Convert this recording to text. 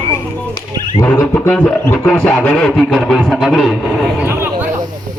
भरभक्कम अशी आघाडी आहे ती करबेळे संघाकडे.